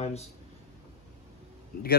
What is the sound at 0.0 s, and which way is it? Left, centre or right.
Speech, left.